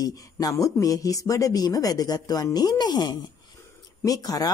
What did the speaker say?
නමුත් මෙය හිස් බඩ බීම වැදගත් වන්නේ නැහැ. මේ.